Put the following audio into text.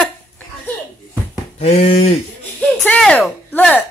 Peace. Two. Look.